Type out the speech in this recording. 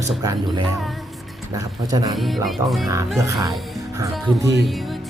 ประสบการณ์อยู่แล้ว นะครับ เพราะฉะนั้นเราต้องหาเครือข่ายหาพื้นที่